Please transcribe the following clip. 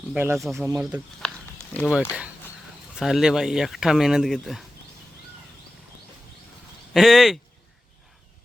बैलाचा समर्थक. हे बघ, चालले बाई, एकटा मेहनत घेत. हे.